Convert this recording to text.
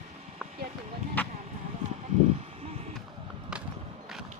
เจียถึงวันนั้นถามหาว่า